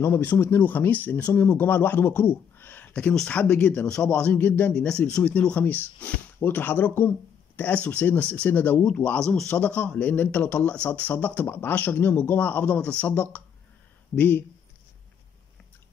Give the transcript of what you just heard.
هم بيصوموا اثنين وخميس، ان صوم يوم الجمعة لوحده مكروه، لكن مستحب جدا وثوابه عظيم جدا للناس اللي بتصوم اثنين وخميس. وقلت لحضراتكم تأسف سيدنا داوود وعظيم الصدقة، لأن انت لو تصدقت ب 10 جنيه يوم الجمعة أفضل ما تتصدق ب.